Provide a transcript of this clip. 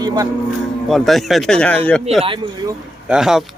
มัน ก่อนตาใหญ่ตาใหญ่อยู่ มีหลายมืออยู่ ครับ